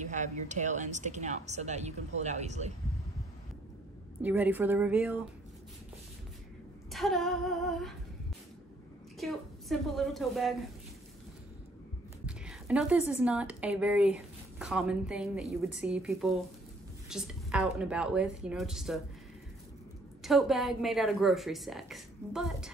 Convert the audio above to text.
You have your tail end sticking out so that you can pull it out easily. You ready for the reveal? Ta-da! Cute, simple little tote bag. I know this is not a very common thing that you would see people just out and about with, you know, just a tote bag made out of grocery sacks. But